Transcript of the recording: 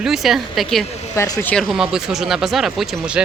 Люся, таки в першу чергу, мабуть, схожу на базар, а потім уже.